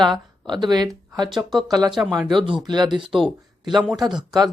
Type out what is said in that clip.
अद्वैत हा चक्क कलाच्या मांडीवर झोपलेला दिसतो. तिला मोठा धक्काच.